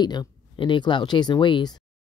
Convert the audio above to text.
Them in their clout chasing ways.